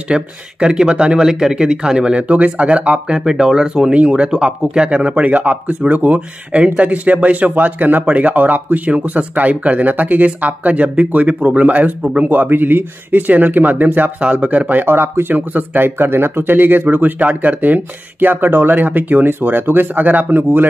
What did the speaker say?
Step करके बताने वाले, करके दिखाने वाले हैं। तो गाइस अगर आपका यहाँ पे डॉलर शो नहीं हो रहा है तो आपको क्या करना पड़ेगा, आपको इस वीडियो को एंड तक step by step watch करना पड़ेगा और आपको इस चैनल को सब्सक्राइब कर देना, ताकि गाइस आपका जब भी कोई भी प्रॉब्लम आए उस प्रॉब्लम को अभी इस चैनल के माध्यम से आप सॉल्व कर पाएँ और आपको इस चैनल को सब्सक्राइब कर देना। तो चलिए गाइस वीडियो को स्टार्ट करते हैं कि आपका डॉलर यहाँ पे क्यों नहीं शो रहा है। तो गाइस अगर आपने गूगल